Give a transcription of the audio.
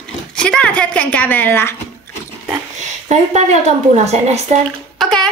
Sitä nyt hetken kävellä. Mä hyppään vielä ton punaisen esteen. Okei.